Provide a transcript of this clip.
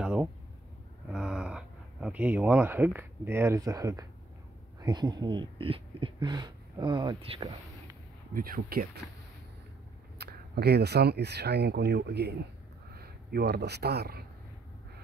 Shadow. Okay, you want a hug? There is a hug. Ah, Tishka. Beautiful cat. Okay, the sun is shining on you again. You are the star.